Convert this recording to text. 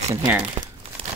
In here.